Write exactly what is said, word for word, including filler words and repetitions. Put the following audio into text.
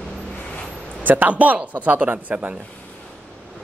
Saya tampol satu-satu nanti saya tanya.